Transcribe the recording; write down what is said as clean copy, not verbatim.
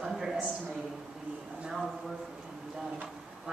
Underestimating the amount of work that can be done by